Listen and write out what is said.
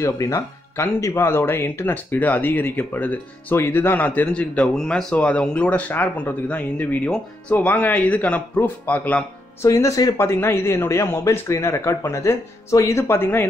அப்படின்னா கண்டிப்பாக அதோட இன்டர்நெட் ஸ்பீடு அதிகரிக்கப்படுது. ஸோ இதுதான் நான் தெரிஞ்சுக்கிட்ட உண்மை. ஸோ அதை உங்களோட ஷேர் பண்ணுறதுக்கு தான் இந்த வீடியோ. ஸோ வாங்க இதுக்கான ப்ரூஃப் பார்க்கலாம். ஸோ இந்த சைடு பார்த்தீங்கன்னா இது என்னுடைய மொபைல் ஸ்க்ரீனை ரெக்கார்ட் பண்ணுது. ஸோ இது பார்த்தீங்கன்னா